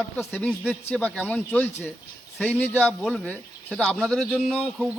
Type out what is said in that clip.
Savings দিচ্ছে বা কেমন চলছে সেই নিয়ে যা বলবে সেটা আপনাদের জন্য খুব।